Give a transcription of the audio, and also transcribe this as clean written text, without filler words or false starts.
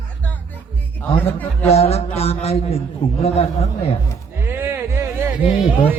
เอาน้ำยาล้างจานไปหนึ่งถุงแล้วกันมั้งเนี่ย นี่เบอร์